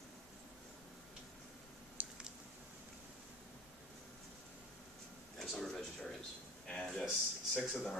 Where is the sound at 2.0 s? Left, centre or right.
Right.